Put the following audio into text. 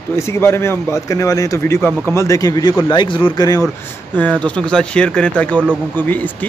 तो इसी के बारे में हम बात करने वाले हैं। तो वीडियो को आप मुकम्मल देखें, वीडियो को लाइक ज़रूर करें और दोस्तों के साथ शेयर करें ताकि और लोगों को भी इसकी।